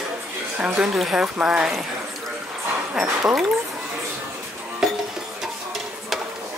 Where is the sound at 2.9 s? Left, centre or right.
Centre.